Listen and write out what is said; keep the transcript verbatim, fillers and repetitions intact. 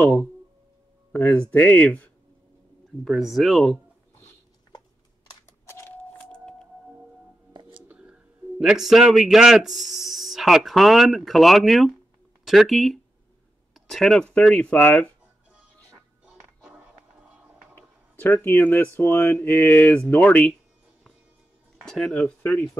That is Dave. Brazil. Next up, we got Hakan Calhanoglu, Turkey, ten of thirty-five. Turkey in this one is Nordi, ten of thirty-five.